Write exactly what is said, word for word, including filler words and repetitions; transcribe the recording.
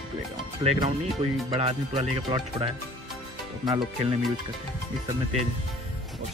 Play ground, play ground नहीं, कोई बड़ा आदमी पूरा लेकर प्लॉट छोड़ा है तो अपना लोग खेलने में यूज करते हैं। इस सब में तेज है। और।